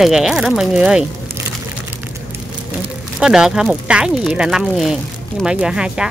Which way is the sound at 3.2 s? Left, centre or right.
Centre.